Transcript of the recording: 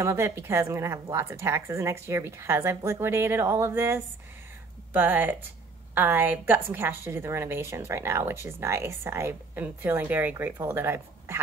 Some of it because I'm gonna have lots of taxes next year because I've liquidated all of this, but I've got some cash to do the renovations right now, which is nice. I am feeling very grateful that I've